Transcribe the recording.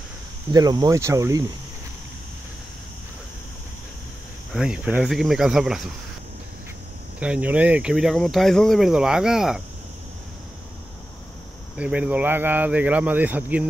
De los monjes shaolines. Ay, espera que me cansa el brazo. Señores, que mira cómo está eso de verdolaga. De verdolaga, de grama de esa tienda.